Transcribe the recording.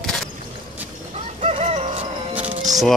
Слава.